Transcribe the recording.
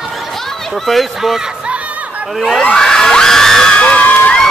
For Facebook. Anyone?